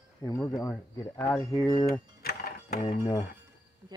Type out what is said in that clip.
And we're going to get out of here and.